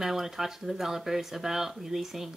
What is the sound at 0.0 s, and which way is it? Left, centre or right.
Speech, centre.